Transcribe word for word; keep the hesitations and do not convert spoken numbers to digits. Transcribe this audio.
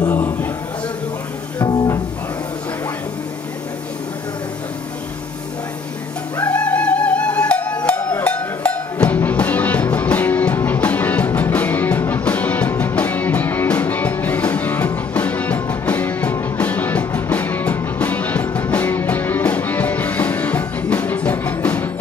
Love.